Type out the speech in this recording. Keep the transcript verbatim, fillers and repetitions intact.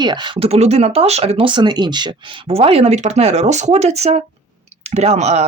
Ну, типу, людина та ж, а відносини інші. Буває, навіть партнери розходяться. Прям.